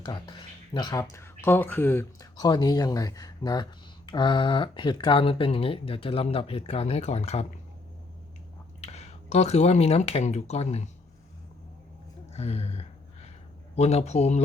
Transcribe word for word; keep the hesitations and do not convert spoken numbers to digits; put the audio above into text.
กัดนะครับ ก็คือข้อนี้ยังไงนะ เหตุการณ์มันเป็นอย่างนี้ เดี๋ยวจะลำดับเหตุการณ์ให้ก่อนครับ ก็คือว่ามีน้ำแข็งอยู่ก้อนหนึ่ง อุณหภูมิ